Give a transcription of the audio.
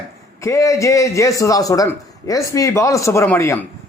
KJ ஜேசுதாசுடன் SP Balasubramaniam.